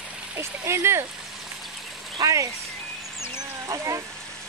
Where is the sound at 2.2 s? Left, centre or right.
Right.